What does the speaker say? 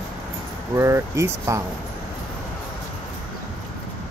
We're eastbound.